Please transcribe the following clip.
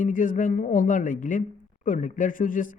Değineceğiz. Ben onlarla ilgili örnekler çözeceğiz.